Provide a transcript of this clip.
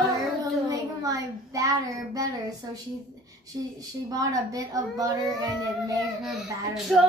Will make my batter better. So she bought a bit of butter and it made her batter.